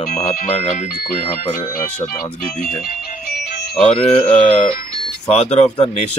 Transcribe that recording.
Mahatma Gandhi ji को यहाँ पर श्रद्धांजलि दी है और father of the nation.